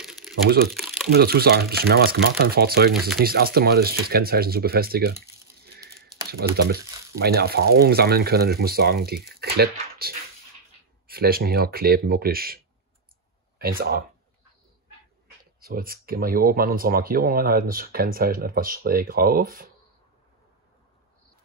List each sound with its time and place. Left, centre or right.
0.3 s crumpling: centre
1.1 s speech: right
6.7 s speech: right
13.6 s speech: right
15.6 s speech: right